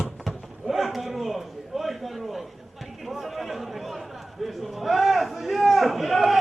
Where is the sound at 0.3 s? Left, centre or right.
Centre.